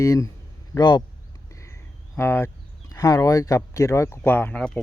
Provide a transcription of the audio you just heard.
รอบ500กับ700กว่านะครับผม